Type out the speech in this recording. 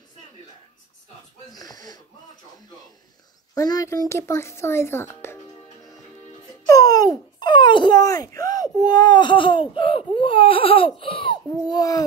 When am I going to get my size up? Oh! Oh my! Whoa! Whoa! Whoa!